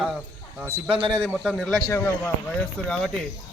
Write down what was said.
సిబ్బంది అనేది మొత్తం నిర్లక్ష్యంగా వహిస్తారు కాబట్టి.